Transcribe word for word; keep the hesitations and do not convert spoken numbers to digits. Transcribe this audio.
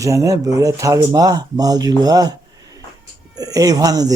Yani böyle tarıma, malcılığa eyvanıdır.